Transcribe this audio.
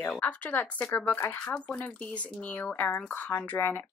After that sticker book, I have one of these new Erin Condren